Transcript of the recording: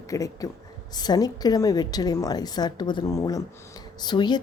கிடைக்கும். சனிக்கிழமை வெற்றிலை மாலை சாட்டுவதன் மூலம் சுய.